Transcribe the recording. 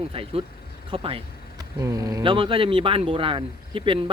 ใส่ชุดเข้าไป แล้วมันก็จะมีบ้านโบราณที่เป็น